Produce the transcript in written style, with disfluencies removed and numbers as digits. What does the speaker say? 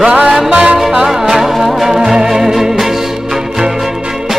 Dry my eyes.